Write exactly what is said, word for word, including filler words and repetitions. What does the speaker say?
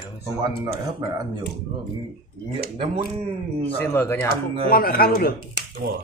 Không ăn loại hấp này ăn nhiều nó nghiện, nếu muốn Xin mời cả nhà. Không ăn lại khác cũng được. Đúng rồi.